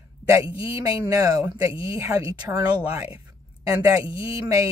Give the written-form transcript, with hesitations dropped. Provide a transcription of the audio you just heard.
That ye may know that ye have eternal life, and that ye may